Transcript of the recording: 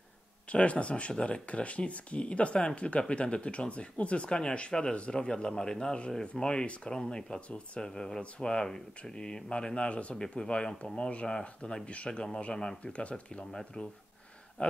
Cześć, nazywam się Darek Kraśnicki i dostałem kilka pytań dotyczących uzyskania świadectw zdrowia dla marynarzy w mojej skromnej placówce we Wrocławiu, czyli marynarze sobie pływają po morzach, do najbliższego morza mam kilkaset kilometrów, a